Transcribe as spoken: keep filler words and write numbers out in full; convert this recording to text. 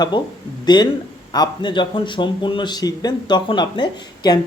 দেন আপনি যখন সম্পূর্ণ শিখবেন তখন আপনি ক্যাম্প।